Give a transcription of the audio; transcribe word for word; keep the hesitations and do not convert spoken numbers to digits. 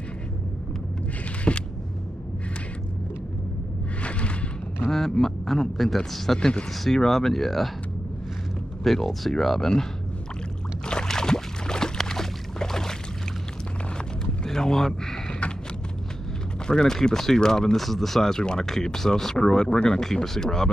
I, I don't think that's, I think that's a sea robin, yeah. Big old sea robin. You know what? If we're gonna keep a sea robin, this is the size we wanna keep, so screw it. We're gonna keep a sea robin.